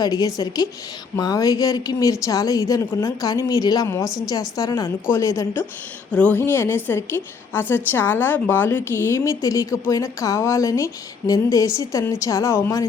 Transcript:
అడిగేసరికి మావయ్య గారికి మీరు చాలా ఇది అనుకున్నాం, కానీ మీరు ఇలా మోసం చేస్తారని అనుకోలేదంటూ రోహిణి అనేసరికి అసలు చాలా బాలుకి ఏమీ తెలియకపోయినా కావాలని నిందేసి తనని చాలా.